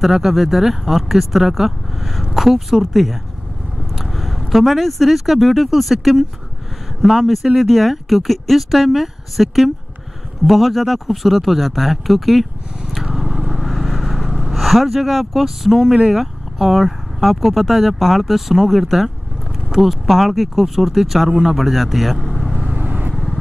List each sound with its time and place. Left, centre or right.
0.0 s speech: centre
16.2 s speech: centre
22.8 s vehicle: right